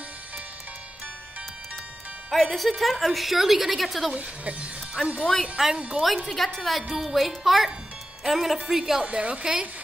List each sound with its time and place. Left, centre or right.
2.3 s speech: centre
4.1 s speech: right
5.2 s a woman's voice: centre
5.6 s a woman's voice: centre
9.0 s a woman's voice: right